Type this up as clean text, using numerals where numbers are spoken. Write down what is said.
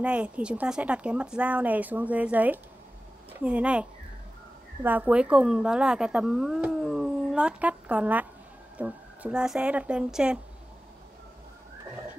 Này thì chúng ta sẽ đặt cái mặt dao này xuống dưới giấy như thế này. Và cuối cùng đó là cái tấm lót cắt còn lại, chúng ta sẽ đặt lên trên.